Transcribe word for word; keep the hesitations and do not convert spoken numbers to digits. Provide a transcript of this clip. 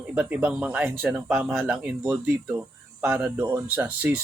Iba't ibang mga ahensya ng pamahalaang involved dito para doon sa.